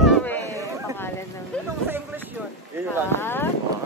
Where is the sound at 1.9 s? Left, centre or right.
Centre.